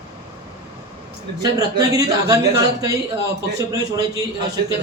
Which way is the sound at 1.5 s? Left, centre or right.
Centre.